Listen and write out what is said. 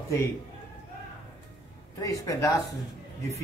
Cortei 3 pedaços de